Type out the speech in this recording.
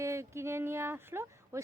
কিনে নিয়ে আসলো। ওই।